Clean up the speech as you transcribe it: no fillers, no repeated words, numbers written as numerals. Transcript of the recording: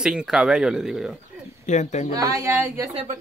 Sin cabello, le digo yo. Bien tengo. Ah, ya sé por